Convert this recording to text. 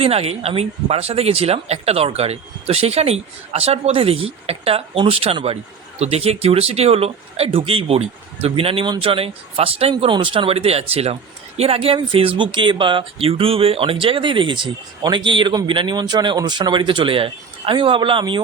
দিন আগে আমি বারাসাতে গেছিলাম একটা দরকারে। তো সেখানেই আসার পথে দেখি একটা অনুষ্ঠান বাড়ি। তো দেখে কিউরিওসিটি হলো, এই ঢুকেই পড়ি। তো বিনা নিমন্ত্রণে ফার্স্ট টাইম কোনো অনুষ্ঠান বাড়িতে যাচ্ছিলাম। এর আগে আমি ফেসবুকে বা ইউটিউবে অনেক জায়গাতেই দেখেছি অনেকেই এরকম বিনা নিমন্ত্রণে অনুষ্ঠান বাড়িতে চলে যায়। আমি ভাবলাম আমিও।